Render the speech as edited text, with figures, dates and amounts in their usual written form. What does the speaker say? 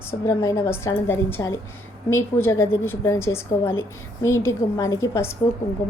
శుభ్రమైన వస్త్రాలను ధరించాలి. మీ పూజ గదిని శుభ్రం చేసుకోవాలి. మీ ఇంటి గుమ్మానికి పసుపు, కుంకుమ.